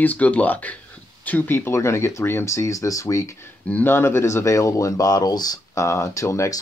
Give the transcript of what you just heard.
Good luck. 2 people are going to get 3MCs this week. None of it is available in bottles till next